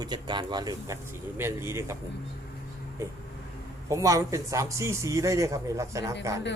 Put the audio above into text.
ผู้จัดการว่าเริ่มกัดสีแม่นลีเด้ครับผม นี่ ผมว่ามันเป็นสามสี่สีเลยเด้ครับในลักษณะการ